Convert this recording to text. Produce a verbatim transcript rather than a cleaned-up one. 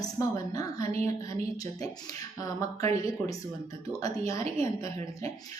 ಭಸ್ಮವನ್ನು ಹನಿ ಹನಿ ಜೊತೆ ಮಕ್ಕಳಿಗೆ ಕೊಡಿಸುವಂಥದ್ದು. ಅದು ಯಾರಿಗೆ ಅಂತ ಹೇಳಿದ್ರೆ.